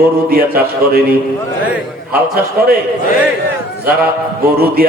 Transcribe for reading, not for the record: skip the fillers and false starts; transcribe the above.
গরু দিয়া চাষ করেনি, হাল চাষ করে? যারা গরু দিয়া।